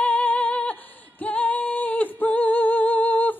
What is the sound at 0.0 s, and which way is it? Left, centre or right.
Singing, left.